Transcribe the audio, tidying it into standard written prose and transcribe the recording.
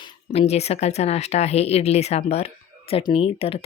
म्हणजे सकाळचा नाश्ता आहे इडली सांबार चटणी. तर.